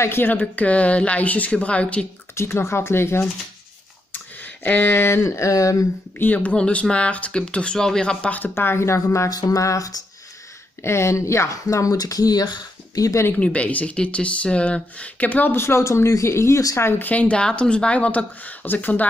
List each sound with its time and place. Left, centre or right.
0.0 s a sound: left
0.3 s speech: left
2.3 s speech: left
4.6 s a sound: left
5.2 s a sound: left
6.1 s speech: left
6.5 s speech: left
8.5 s speech: left
10.8 s speech: left
13.3 s speech: left
15.2 s speech: left
15.5 s a sound: left
15.8 s speech: left
17.0 s speech: left